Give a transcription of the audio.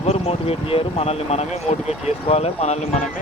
ఎవరు మోటివేట్ చేయరు, మనల్ని మనమే మోటివేట్ చేసుకోవాలి, మనల్ని మనమే.